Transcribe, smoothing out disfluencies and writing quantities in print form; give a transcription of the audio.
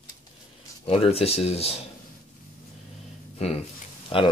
I wonder if this is... I don't